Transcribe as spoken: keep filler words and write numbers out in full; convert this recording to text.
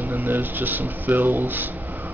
And then there's just some fills.